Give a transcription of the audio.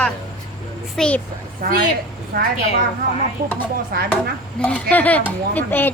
10 สาย สาย แต่ว่าเฮามาปุ๊บ เฮาบ่สายมันนะ แกะแต่หัวมัน 11